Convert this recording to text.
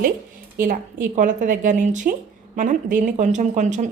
ఇలా ఈ కొలత దగ్గర నుంచి మనం దీన్ని కొంచెం కొంచెం.